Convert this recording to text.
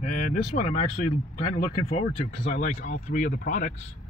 And this one I'm actually kind of looking forward to because I like all three of the products.